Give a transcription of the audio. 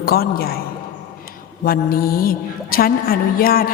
ก้อนใหญ่ วันนี้ฉันอนุญาต